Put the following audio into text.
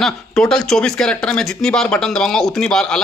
ना। Total 24 character है, मैं जितनी बार बटन दबाऊंगा उतनी बार अलग।